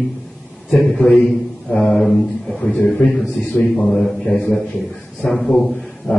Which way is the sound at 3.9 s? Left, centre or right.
Centre.